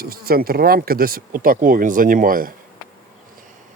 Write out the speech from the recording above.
В центр рамки десь отак о він займає.